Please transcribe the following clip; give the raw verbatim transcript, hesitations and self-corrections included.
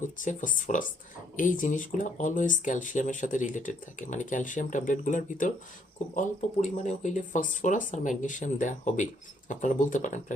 হচ্ছে ফসফরাস। এই জিনিসগুলো অলওয়েজ ক্যালসিয়ামের সাথে রিলেটেড থাকে, মানে ক্যালসিয়াম ট্যাবলেটগুলোর ভিতর খুব অল্প পরিমাণে হইলে ফসফরাস আর ম্যাগনেসিয়াম দেওয়া হবেই। আপনারা বলতে পারেন।